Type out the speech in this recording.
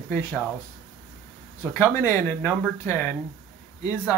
Fish house. So coming in at number 10 is